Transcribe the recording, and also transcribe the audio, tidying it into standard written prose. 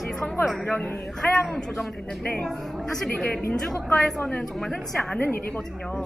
선거 연령이 하향 조정됐는데 사실 이게 민주국가에서는 정말 흔치 않은 일이거든요.